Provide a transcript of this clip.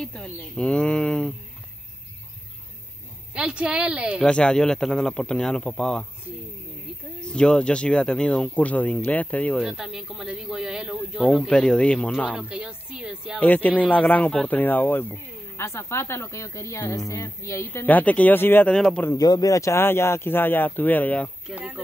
El Chele. Gracias a Dios le están dando la oportunidad a los papás. Sí, bendito Dios. Yo sí hubiera tenido un curso de inglés, te digo. Yo también, como le digo yo a él, o un periodismo, no. Lo que yo sí deseaba. Ellos tienen la gran oportunidad hoy. Azafata, lo que yo quería hacer. Y ahí fíjate que yo sí hubiera tenido la oportunidad. Yo hubiera echado, ya quizás ya tuviera ya. Qué rico.